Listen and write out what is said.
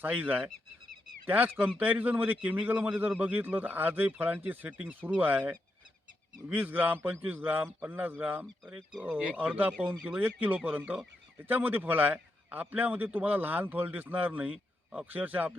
Size आहे. त्याच कम्पॅरिझनमध्ये केमिकलमध्ये जर बघितलं तर आजही फळांची सेटिंग सुरू आहे. 20 ग्राम, 25 ग्राम, 50 ग्राम, तर एक अर्धा पाऊण किलो, 1 किलोपर्यंत त्याच्यामध्ये फळ आहे. आपल्यामध्ये तुम्हाला लहान फळ दिसणार नाही अक्षरशः.